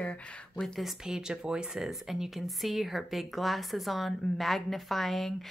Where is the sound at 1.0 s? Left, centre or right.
Centre.